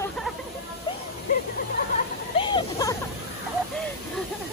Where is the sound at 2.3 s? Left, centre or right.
Centre.